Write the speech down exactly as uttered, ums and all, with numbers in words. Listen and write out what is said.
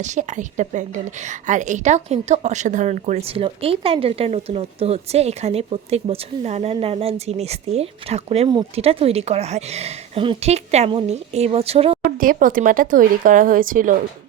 আসি আরেকটা প্যান্ডেলে, আর এটাও কিন্তু অসাধারণ করেছিল। এই প্যান্ডেলটার নতুনত্ব হচ্ছে এখানে প্রত্যেক বছর নানান নানান জিনিস দিয়ে ঠাকুরের মূর্তিটা তৈরি করা হয়। ঠিক তেমনই এই বছরও দিয়ে প্রতিমাটা তৈরি করা হয়েছিল।